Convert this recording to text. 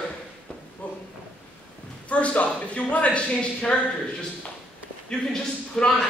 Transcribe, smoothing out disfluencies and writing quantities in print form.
Well, first off, if you want to change characters, you can just put on a